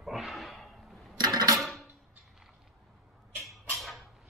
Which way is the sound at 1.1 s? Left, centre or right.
Right.